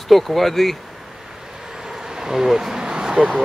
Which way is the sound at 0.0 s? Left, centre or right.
Centre.